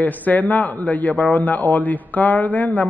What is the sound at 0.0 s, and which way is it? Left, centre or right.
A man's voice, left.